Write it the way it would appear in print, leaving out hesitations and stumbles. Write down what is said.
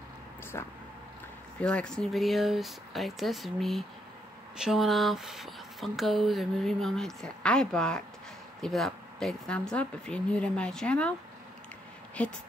So, if you like seeing videos like this of me showing off Funkos or movie moments that I bought, leave it up big thumbs up. If you're new to my channel, hit